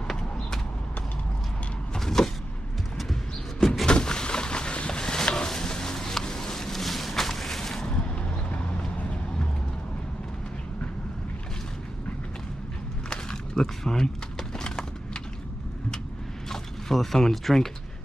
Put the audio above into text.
Looks fine. Full of someone's drink.